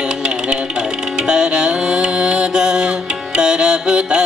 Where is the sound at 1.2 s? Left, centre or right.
Centre.